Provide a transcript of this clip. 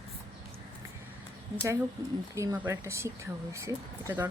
যাই হোক, ক্রিম আপার একটা শিক্ষা হয়েছে, এটা দরকার।